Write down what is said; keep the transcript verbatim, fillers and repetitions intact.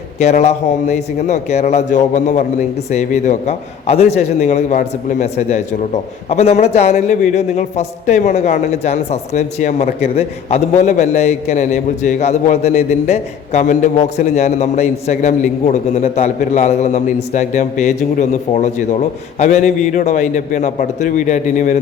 Kerala home nursing എന്നോ Kerala job എന്നോ പറഞ്ഞ് നിങ്ങൾക്ക് സേവ് ചെയ്ത് വെക്കാം. അതിനുശേഷം നിങ്ങൾ വാട്സപ്പിൽ മെസ്സേജ് അയച്ചോളൂ കേട്ടോ. അപ്പോൾ നമ്മുടെ ചാനലിലെ വീഡിയോ നിങ്ങൾ ഫസ്റ്റ് ടൈമാണ് കാണുന്നെങ്കിൽ ചാനൽ സബ്സ്ക്രൈബ് ചെയ്യാൻ മറക്കരുത്. അതുപോലെ bell icon enable ചെയ്യുക. അതുപോലെ തന്നെ ഇതിന്റെ കമൻറ്റ് ബോക്സിൽ ഞാൻ നമ്മുടെ ഇൻസ്റ്റാഗ്രാം ലിങ്ക് കൊടുക്കുന്നുണ്ട്. താല്പര്യമുള്ള ആളുകൾ നമ്മുടെ ഇൻസ്റ്റാഗ്രാം പേജും കൂടി ഒന്ന് ഫോളോ ചെയ്തോളൂ. അപ്പോൾ ഞാൻ ഈ വീഡിയോയുടെ വൈൻഡപ്പ് ചെയ്യണം. അപ്പോൾ അടുത്തൊരു വീഡിയോ ആയിട്ട് ഇനി വരും.